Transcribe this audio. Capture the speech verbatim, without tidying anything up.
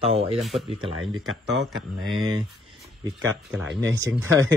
តអីតាមពិតវាកន្លែងវាកាត់តកាត់ណែវាកាត់កន្លែងនេះអញ្ចឹងទៅ។